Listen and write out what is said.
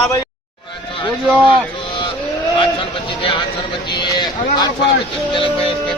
825, 825, 825 રૂપિયા.